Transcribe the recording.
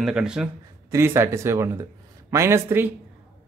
இந்த condition 3 satisfy பண்ணுது. -3.